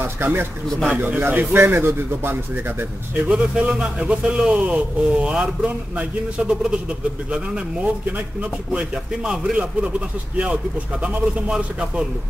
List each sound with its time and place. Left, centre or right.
0.0 s a man's voice: right
3.3 s a man's voice: centre